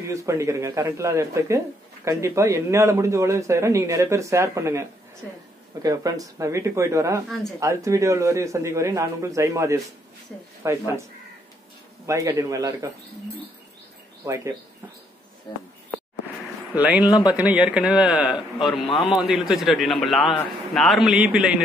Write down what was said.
Use பண்ணிக்கிறேங்க. Current இல்லாத இடத்துக்கு கண்டிப்பாக என்னால் முடிஞ்ச உதவி செய்கிறேன். நீங்கள் நிறைய பேர் ஷேர் பண்ணுங்க. ஓகே ஃப்ரெண்ட்ஸ், நான் வீட்டுக்கு போயிட்டு வரேன். அடுத்த வீடியோவில் வரையும் சந்திக்க வரையும் நான் உங்கள் ஜெய் மாதேஷ். Bye friends. பாய் காட்டிடுவோம் எல்லாருக்கும். ஓகே, லைன்லாம் பார்த்தீங்கன்னா ஏற்கனவே அவர் மாமா வந்து இழுத்து வச்சுட்டு அப்படி நம்ம normal EB line.